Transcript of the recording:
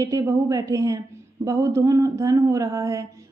बेटे बहू बैठे हैं, बहुत धन हो रहा है।